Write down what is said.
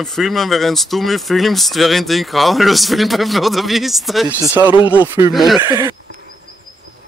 Filmen, während du mich filmst, während ich den Karl filme, oder wie ist das? Das ist ein Rudelfilmen.